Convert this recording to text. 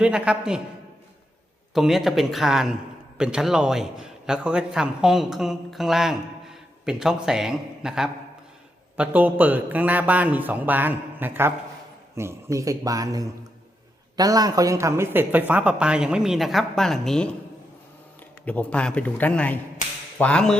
ด้วยนะครับนี่ ตรงนี้จะเป็นคานเป็นชั้นลอย แล้วเขาก็จะทำห้องข้างล่าง เป็นช่องแสงนะครับ ประตูเปิดข้างหน้าบ้านมี2บานนะครับ นี่ก็อีกบานหนึ่ง ด้านล่างเขายังทำไม่เสร็จไฟฟ้าประปายังไม่มีนะครับ บ้านหลังนี้ เดี๋ยวผมพาไปดูด้านใน ขวามือ